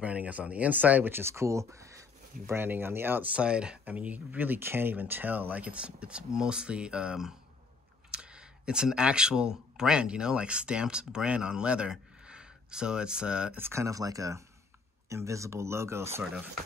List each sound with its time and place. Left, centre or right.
0.0 s speech: centre